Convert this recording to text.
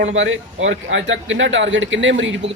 بارے اور اج تک کنا ٹارگٹ، کنے مریض بھگت۔